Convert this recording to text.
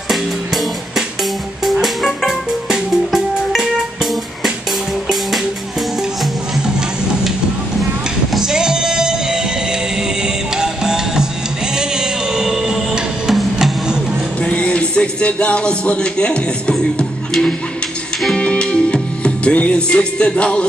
Paying $60 for the gas, baby. Paying $60.